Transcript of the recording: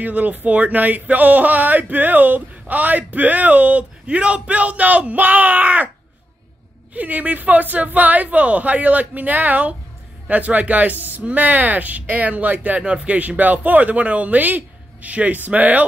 You little Fortnite. Oh, I build. I build. You don't build no more. You need me for survival. How do you like me now? That's right, guys. Smash and like that notification bell for the one and only Chase Mail.